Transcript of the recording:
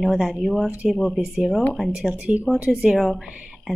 Know that u of t will be 0 until t equal to 0, and